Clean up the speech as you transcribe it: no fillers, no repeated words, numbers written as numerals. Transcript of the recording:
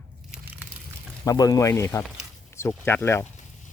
มาเบิ่งหน่วยนี่ครับ สุกจัดแล้ว